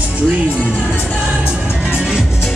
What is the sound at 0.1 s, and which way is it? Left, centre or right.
Music, right.